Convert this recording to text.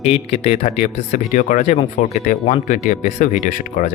8K-তে 30 FPS video করা যায় এবং 4K-তে 120 FPS video shoot করা যায়।